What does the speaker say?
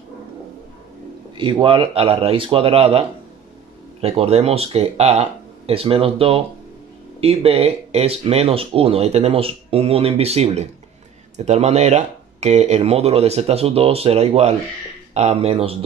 Igual a la raíz cuadrada. Recordemos que A es menos 2 y B es menos 1. Ahí tenemos un 1 invisible. De tal manera que el módulo de z sub 2 será igual a menos